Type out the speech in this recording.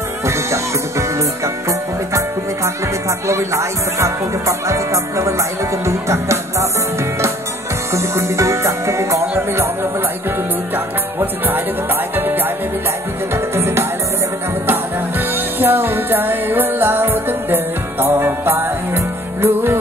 ผมรู้จักคุณจะคุณไม่รู้จักผมผมไม่ทักคุณไม่ทักแล้วไม่ทักเราเวลาอีกสักพักคงจะปรับอาจจะครับแล้วเมื่อไหร่เราจะรู้จักกันครับ คนที่คุณไม่รู้จักถ้าไม่มองแล้วไม่ลองแล้วเมื่อไหร่คุณจะรู้จักวันสุดท้ายเดี๋ยวก็ตายกันเป็นยายไม่มีแรงที่จะรักกันจะเสียดายแล้วไม่ได้เป็นอมตะนะเข้าใจว่าเราต้องเดินต่อไป รู้